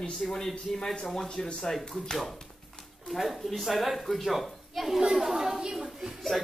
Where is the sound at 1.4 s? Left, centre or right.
Centre.